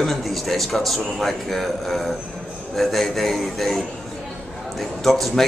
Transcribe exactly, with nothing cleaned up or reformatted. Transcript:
Women these days got sort of like uh, uh, they, they, they, they, they doctors make.